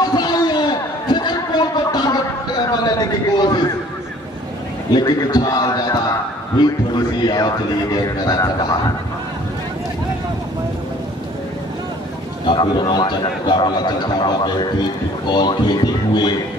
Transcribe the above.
आई है, second ball को target में लेने की कोशिश, लेकिन उछाल ज्यादा हुई थोड़ी सी और चली गेंद मैदान से बाहर। काफी रोमांचक मुकाबला चलता हुआ, बेहतरीन फुटबॉल खेलते हुए।